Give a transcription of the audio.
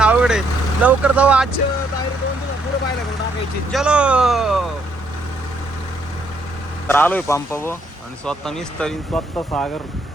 अवघड आहे. लवकर जाऊ. आजच्या तयारी 2 दिवस पुढे पाहायला करून टाकायची. चलो, तर आलोय पंपावर आणि स्वतः मिस्त्री, स्वतः सागर.